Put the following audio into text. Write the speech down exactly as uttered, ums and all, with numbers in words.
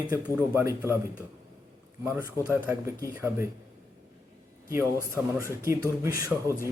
পুরো বাড়ি প্লাবিত। মানুষ কোথায় থাকবে, কি খাবে, কি অবস্থা মানুষের, কি দুর্বিষহ জীবন।